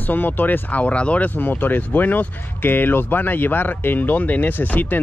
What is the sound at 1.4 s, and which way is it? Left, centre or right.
Speech, left.